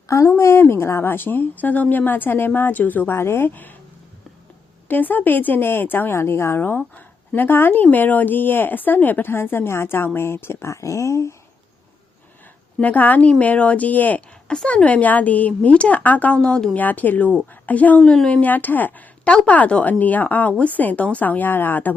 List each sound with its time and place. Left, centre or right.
0.1 s a woman's voice: left
4.9 s a woman's voice: left
12.8 s a woman's voice: left
14.5 s a woman's voice: centre